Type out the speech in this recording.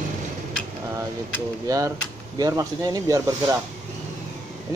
Nah, gitu, biar maksudnya ini biar bergerak. Ini.